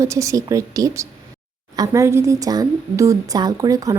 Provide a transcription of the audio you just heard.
হচ্ছে secret tips. আপনারা যদি চান দুধ জাল করে ঘন।